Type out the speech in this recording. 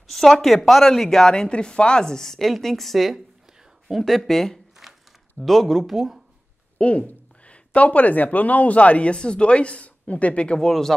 Só que para ligar entre fases, ele tem que ser um TP do grupo 1. Então, por exemplo, eu não usaria esses dois, um TP que eu vou usar.